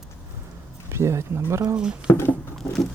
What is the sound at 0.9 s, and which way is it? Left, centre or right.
Speech, right.